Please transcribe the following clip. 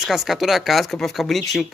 Descascar toda a casca pra ficar bonitinho.